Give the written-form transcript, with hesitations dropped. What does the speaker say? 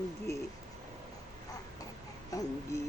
Anggi. Anggi.